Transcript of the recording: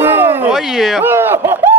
Oh yeah.